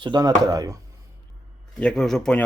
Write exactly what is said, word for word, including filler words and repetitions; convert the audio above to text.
Сюди натираю. Як ви вже поняли,